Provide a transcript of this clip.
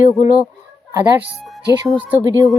ভিডিওগুলো, আদার্স যে সমস্ত ভিডিওগুলো।